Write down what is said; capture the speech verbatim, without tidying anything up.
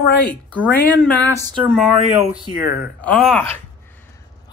All right, Grandmaster Mario here. Ah.